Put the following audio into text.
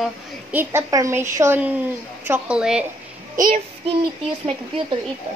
Eat a permission chocolate. If you need to use my computer, eat.